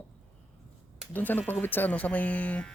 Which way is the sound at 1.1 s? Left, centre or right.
Left.